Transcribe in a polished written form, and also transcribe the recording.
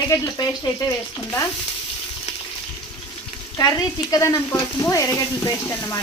ఎర్రగడ్డల paste అయితే వేసుకుందాం. Curry చిక్కదనం కోసము ఎర్రగడ్డల పేస్ట్ అన్నమాట.